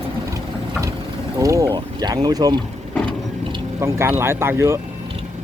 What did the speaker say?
โอ้ยังคุณผู้ชม ต้องการหลายตักเยอะ